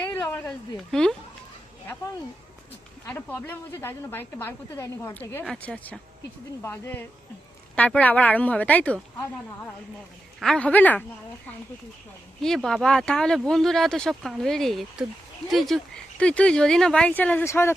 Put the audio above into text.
এলো আমার কাছ দিয়ে। হুম। এখন একটা প্রবলেম হয়েছে, তাই জন্য বাইকটা বার করতে দেয়নি ঘর থেকে। আচ্ছা আচ্ছা। কিছুদিন বাদে। তারপর আবার আরম্ভ হবে, তাই তো? আর না না, আর আরম্ভ হবে না। আর হবে না? না, আর শান্ত শিষ্ট হবে। এ বাবা, তাহলে বন্ধুরা তো সব কাঁদবে রে। তো তুই যদি না বাইক চালাস, সবাই তো।